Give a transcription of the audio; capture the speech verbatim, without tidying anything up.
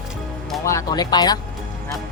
มองว่าตัวเล็กไปนะนะครับ